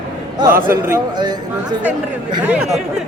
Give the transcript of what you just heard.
Mass entry. Entry ഒന്നുമില്ല.